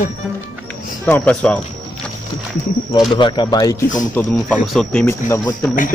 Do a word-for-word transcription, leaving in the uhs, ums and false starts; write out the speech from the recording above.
Então, pessoal, o Valber vai acabar aí que, como todo mundo falou, sou tímido, não vou também.